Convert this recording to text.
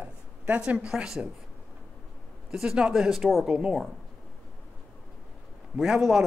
That's impressive. This is not the historical norm. We have a lot